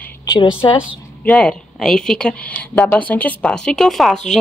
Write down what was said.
Tira o excesso, já era. Aí fica, dá bastante espaço. E o que eu faço, gente?